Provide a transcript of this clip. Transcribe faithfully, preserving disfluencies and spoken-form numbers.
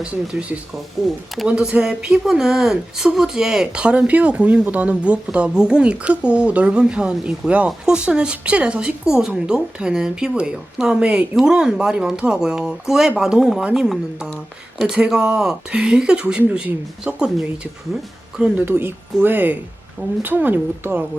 말씀을 드릴 수 있을 것 같고, 먼저 제 피부는 수부지에 다른 피부 고민보다는 무엇보다 모공이 크고 넓은 편이고요. 호수는 십칠에서 십구 호 정도 되는 피부예요. 그다음에 이런 말이 많더라고요. 입구에 너무 많이 묻는다. 근데 제가 되게 조심조심 썼거든요, 이 제품을. 그런데도 입구에 엄청 많이 묻더라고요.